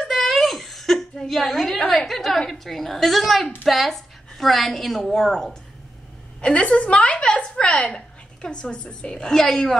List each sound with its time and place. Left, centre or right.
0.0 s a sound: centre
1.1 s a woman's voice: centre
5.1 s a woman's voice: centre
6.4 s a woman's voice: left
9.2 s a woman's voice: centre